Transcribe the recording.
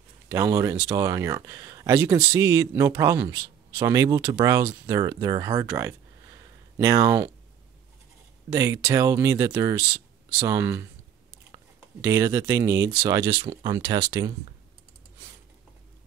Download it, install it on your own. As you can see, no problems. So I'm able to browse their hard drive. Now, they tell me that there's some data that they need, so I'm testing.